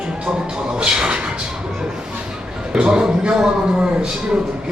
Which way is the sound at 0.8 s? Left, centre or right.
Right.